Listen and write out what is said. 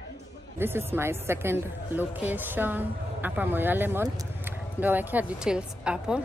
This is my second location hapa Moyale Mall. Ndawekea details hapo.